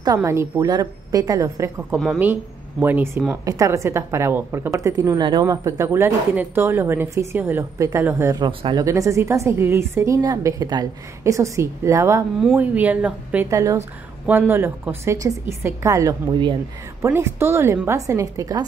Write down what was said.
Manipular pétalos frescos como a mí, buenísimo. Esta receta es para vos, porque aparte tiene un aroma espectacular y tiene todos los beneficios de los pétalos de rosa. Lo que necesitas es glicerina vegetal. Eso sí, lava muy bien los pétalos cuando los coseches y secalos muy bien. Pones todo el envase en este caso.